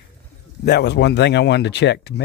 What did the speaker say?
That was one thing I wanted to check to make